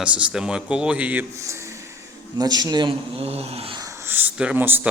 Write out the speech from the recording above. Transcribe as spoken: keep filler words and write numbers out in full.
Систему екології. Начнемо з термостата.